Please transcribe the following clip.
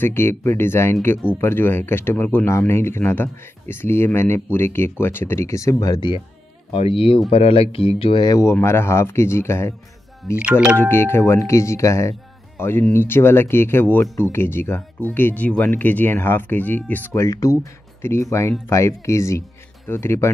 Cake पे design के ऊपर जो है कस्टमर को नाम नहीं लिखना था, इसलिए मैंने पूरे केक को अच्छे तरीके से भर दिया। और ये ऊपर वाला केक जो है वो हमारा हाफ kg का है, बीच वाला जो केक है 1 kg का है और जो नीचे वाला केक है वो 2 kg का। 2 kg, 1 kg and half kg equal to 3.5 kg। तो 3.